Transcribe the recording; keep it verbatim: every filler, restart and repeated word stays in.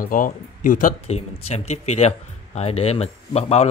Có yêu thích thì mình xem tiếp video. Đấy, để mình báo.